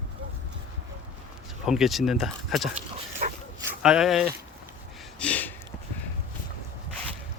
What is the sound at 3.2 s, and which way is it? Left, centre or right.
Dog, right.